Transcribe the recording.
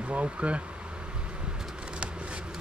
Wałkę.